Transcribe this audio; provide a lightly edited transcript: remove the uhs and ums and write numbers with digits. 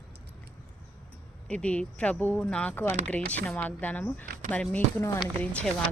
ఇది ప్రభువు నాకు అనుగ్రహించిన వాగ్దానము, మరి మీకును అనుగ్రహించే.